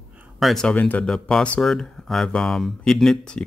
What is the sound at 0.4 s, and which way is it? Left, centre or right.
Speech, centre.